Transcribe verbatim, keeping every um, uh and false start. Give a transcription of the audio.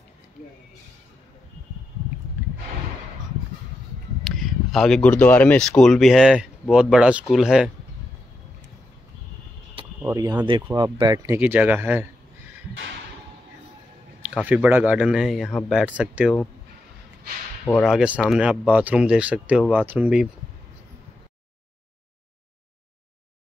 आगे गुरुद्वारे में स्कूल भी है, बहुत बड़ा स्कूल है। और यहाँ देखो आप बैठने की जगह है, काफ़ी बड़ा गार्डन है, यहाँ बैठ सकते हो। और आगे सामने आप बाथरूम देख सकते हो, बाथरूम भी।